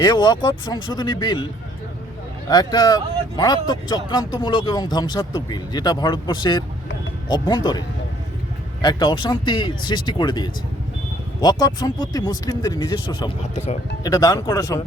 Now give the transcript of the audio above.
এ ওয়াকফ সংশোধনী বিল একটা মারাত্মক চক্রান্তমূলক এবং ধ্বংসাত্মক বিল, যেটা ভারতবর্ষের অভ্যন্তরে একটা অশান্তি সৃষ্টি করে দিয়েছে। ওয়াকফ সম্পত্তি মুসলিমদের নিজস্ব সম্পত্তি, এটা দান করা সম্পত্তি।